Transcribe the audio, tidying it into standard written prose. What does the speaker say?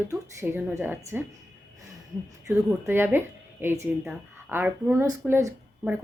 সেই জন্য যাচ্ছে, শুধু ঘুরতে যাবে এই চিন্তা। আর পুরোনো স্কুলে মানে।